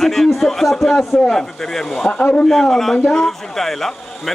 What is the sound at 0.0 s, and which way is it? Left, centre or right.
A man's voice, centre.